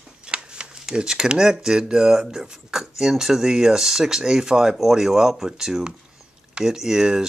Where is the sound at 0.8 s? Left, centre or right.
Centre.